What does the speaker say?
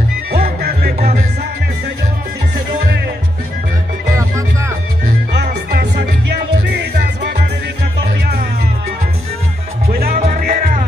Pónganle cabezales, señoras y señores. Hasta Santiago Vidas va la dedicatoria. Cuidado, Arriera.